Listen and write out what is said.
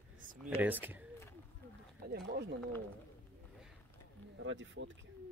Резкий. А не, можно, но ради фотки.